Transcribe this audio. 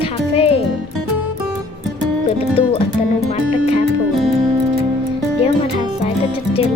คาเฟ่ เปิดประตูอัตโนมัตินะครับผม เดี๋ยวมาทางซ้ายก็จะเจอ